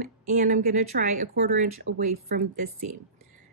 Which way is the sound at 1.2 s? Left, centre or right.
Right.